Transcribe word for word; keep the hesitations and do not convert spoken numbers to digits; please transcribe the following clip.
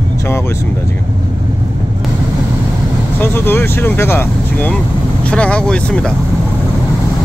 정하고 있습니다. 지금 선수들 실은 배가 지금 출항하고 있습니다.